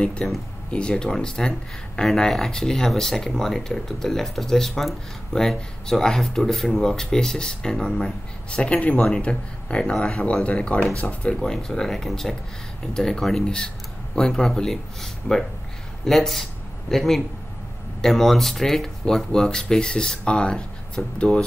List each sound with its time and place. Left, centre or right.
0.0 s speech: centre
9.0 s speech: centre
11.1 s speech: centre